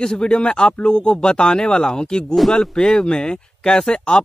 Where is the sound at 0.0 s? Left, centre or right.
Left.